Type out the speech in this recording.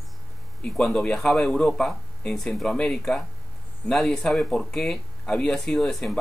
Y cuando viajaba a Europa, en Centroamérica, nadie sabe por qué había sido desembarcado.